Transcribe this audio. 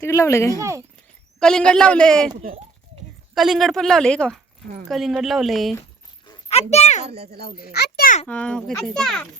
तिकडे लावले काय? कलिंगड लावले, कलिंगड पण लावले का? कलिंगड लावले. हा, किती.